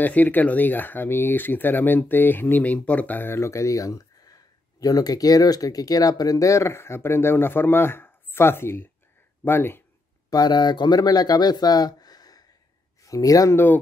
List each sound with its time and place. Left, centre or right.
0.0 s speech: left
10.3 s speech: left